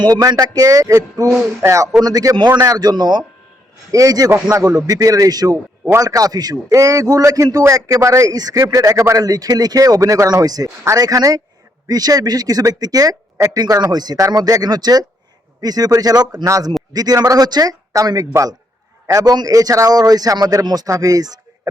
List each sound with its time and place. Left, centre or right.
0.0 s a man's voice: right
2.0 s a man's voice: right
2.6 s speech: right
3.9 s a man's voice: right
6.7 s a man's voice: right
13.9 s speech: right
16.5 s a man's voice: right
16.9 s a man's voice: right